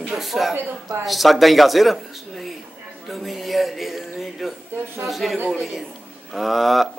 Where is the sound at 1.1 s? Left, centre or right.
Centre.